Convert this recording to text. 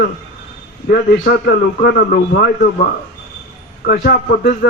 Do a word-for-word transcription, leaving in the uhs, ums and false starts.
या देशातल्या लोकांना लोभवायचं बा कशा पद्धतीचं.